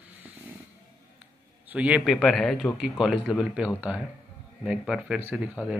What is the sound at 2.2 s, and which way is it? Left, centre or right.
Speech, centre.